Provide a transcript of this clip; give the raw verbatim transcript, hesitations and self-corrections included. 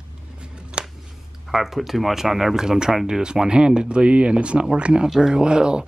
I put too much on there because I'm trying to do this one-handedly and it's not working out very well.